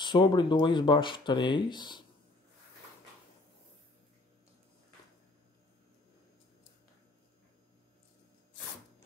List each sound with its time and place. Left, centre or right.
0.0 s speech: centre